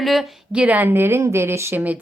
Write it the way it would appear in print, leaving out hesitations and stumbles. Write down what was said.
Girenlerin derişimidir.